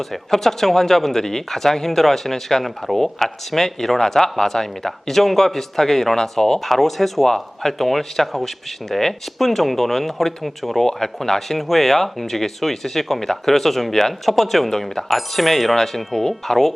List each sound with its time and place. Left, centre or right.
0.1 s speech: centre
14.7 s speech: centre
15.1 s speech: centre